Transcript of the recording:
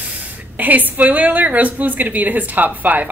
Hey, spoiler alert, Roseblue's gonna be in his top 5.